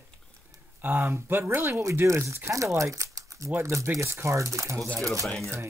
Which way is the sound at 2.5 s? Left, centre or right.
Right.